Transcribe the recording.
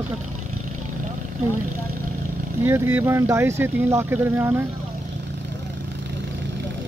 ये तकरीबन 2.5 से 3 लाख के दरमियान है।